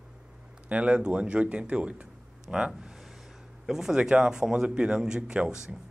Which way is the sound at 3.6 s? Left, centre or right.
Centre.